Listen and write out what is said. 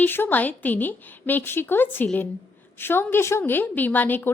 এই সময় তিনি মেক্সিকোয় ছিলেন। সঙ্গে সঙ্গে বিমানে করে।